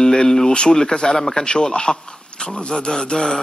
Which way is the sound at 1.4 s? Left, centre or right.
Left.